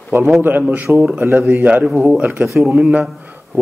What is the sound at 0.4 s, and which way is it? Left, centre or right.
Speech, right.